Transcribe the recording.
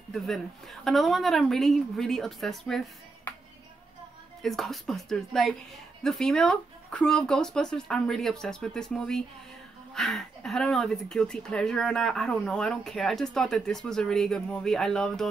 The villain. Another one that I'm really, really obsessed with is Ghostbusters. Like, the female crew of Ghostbusters, I'm really obsessed with this movie. I don't know if it's a guilty pleasure or not. I don't know. I don't care. I just thought that this was a really good movie. I loved all